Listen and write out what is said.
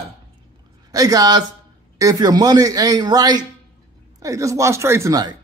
Hey guys, if your money ain't right, hey, just watch Trey tonight.